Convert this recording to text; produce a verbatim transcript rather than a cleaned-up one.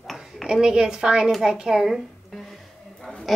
And make it as fine as I can.